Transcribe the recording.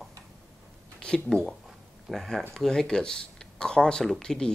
คิดบวกนะฮะเพื่อให้เกิดข้อสรุปที่ดี